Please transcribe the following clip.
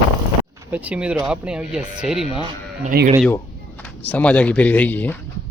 પછી મિત્રો, આપણે આવી ગયા શેરીમાં અને અહીં ઘણે જો સમાજ આખી ફેરી થઈ ગઈ છે.